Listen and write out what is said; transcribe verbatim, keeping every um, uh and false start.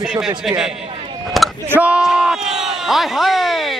Shot! Hi hi.